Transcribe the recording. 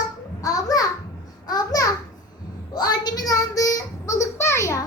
Abla, abla. O annemin aldığı balık var ya.